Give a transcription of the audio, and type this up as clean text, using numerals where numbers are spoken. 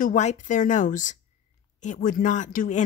To wipe their nose. It would not do.